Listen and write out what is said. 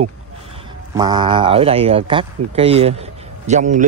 Mà ở đây các cái dông.